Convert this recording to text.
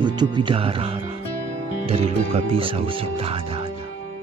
Mengecupi darah dari luka pisau cintanya.